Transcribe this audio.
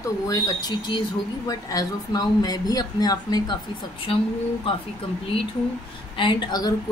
तो वो एक अच्छी चीज़ होगी। But as of now मैं भी अपने आप में काफ़ी सक्षम हूँ, काफ़ी कंप्लीट हूँ। एंड अगर